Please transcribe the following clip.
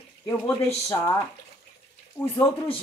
Eu vou deixar os outros.